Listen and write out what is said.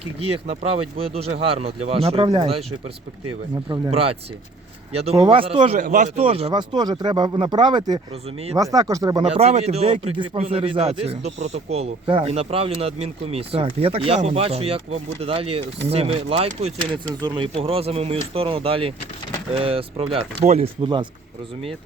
Діях направить буде дуже гарно для вашої Направляйте. подальшої перспективи Направляю. праці. Я думаю, ви Бо вас зараз теж, вас теж, наговорите лишнього. вас теж треба направити, Розумієте? вас також треба Я це відео направити в деякі прикріплю на диспансеризацію. відеодиск до протоколу і направлю на адмінкомісію. Так, я так І я побачу, само направлю. як вам буде далі з цими лайкою, цією нецензурною і погрозами в мою сторону далі справлятися. Поліс, будь ласка. Розумієте?